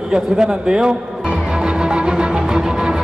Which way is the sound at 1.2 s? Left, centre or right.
Centre.